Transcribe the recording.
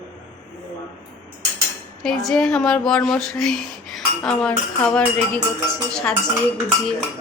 এই যে আমার বরমশাই আমার খাবার রেডি করছে, সাজিয়ে গুজিয়ে।